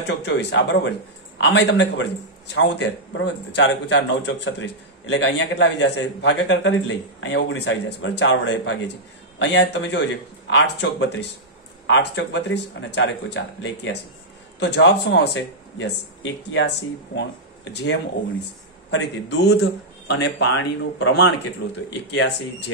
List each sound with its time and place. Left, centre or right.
0.0 s a man's voice: left
18.9 s a man's voice: left